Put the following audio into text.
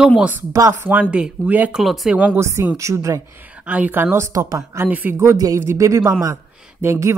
Must baff one day, wear cloth, say e wan go see im children, and you cannot stop am. And if you go there, if the baby mama dem give.